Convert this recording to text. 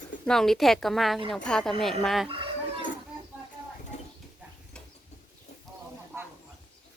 น้องดีแท็กก็มาพี่น้อง พากับแม่มา